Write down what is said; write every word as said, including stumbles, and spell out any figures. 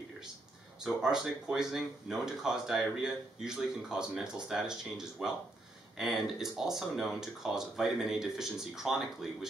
So arsenic poisoning, known to cause diarrhea, usually can cause mental status change as well, and is also known to cause vitamin A deficiency chronically, which